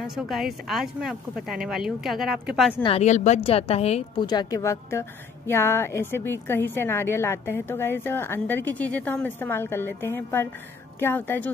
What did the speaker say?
so guys, आज मैं आपको बताने वाली हूँ कि अगर आपके पास नारियल बच जाता है पूजा के वक्त या ऐसे भी कहीं से नारियल आता है तो गाइस अंदर की चीज़ें तो हम इस्तेमाल कर लेते हैं, पर क्या होता है जो